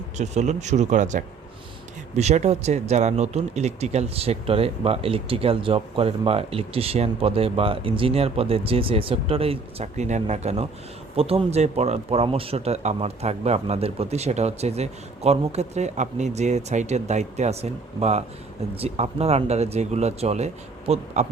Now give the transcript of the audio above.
চলুন শুরু করা যাক। বিষয়টা হচ্ছে, যারা নতুন ইলেকট্রিক্যাল সেক্টরে বা ইলেকট্রিক্যাল জব করেন বা ইলেকট্রিশিয়ান পদে বা ইঞ্জিনিয়ার পদে যে যে সেক্টরেই চাকরি নেন না কেন, প্রথম যে পরামর্শটা আমার থাকবে আপনাদের প্রতি সেটা হচ্ছে যে কর্মক্ষেত্রে আপনি যে সাইটের দায়িত্বে আছেন বা যে আপনার আন্ডারে যেগুলো চলে, আপনি।